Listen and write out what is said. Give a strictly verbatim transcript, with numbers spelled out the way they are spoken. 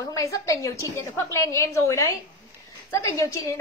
Hôm nay rất là nhiều chị nhận được khoác len nhà em rồi đấy. Rất là nhiều chị.